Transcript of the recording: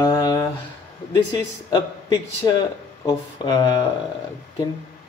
This is a picture of